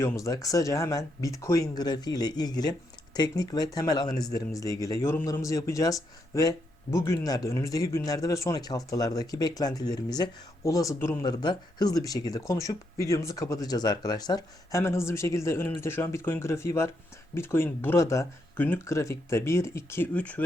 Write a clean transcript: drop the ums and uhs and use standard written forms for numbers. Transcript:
Videomuzda kısaca hemen Bitcoin grafiği ile ilgili teknik ve temel analizlerimizle ilgili yorumlarımızı yapacağız ve bugünlerde, önümüzdeki günlerde ve sonraki haftalardaki beklentilerimizi, olası durumları da hızlı bir şekilde konuşup videomuzu kapatacağız arkadaşlar. Hemen hızlı bir şekilde önümüzde şu an Bitcoin grafiği var. Bitcoin burada günlük grafikte 1, 2, 3 ve